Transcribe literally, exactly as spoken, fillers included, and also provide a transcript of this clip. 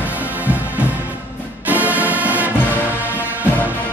(no speech)